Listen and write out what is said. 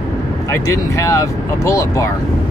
I didn't have a pull-up bar.